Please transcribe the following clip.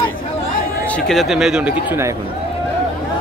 শিক্ষা জাতীয় মেরুদণ্ড কিচ্ছু নাই এখন।